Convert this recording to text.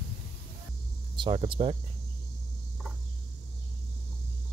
Sockets back.